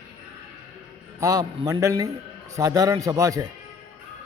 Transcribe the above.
આ મંડળની સાધારણ સભા છે.